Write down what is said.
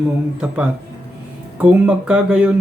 Mong tapat. Kung magkagayon.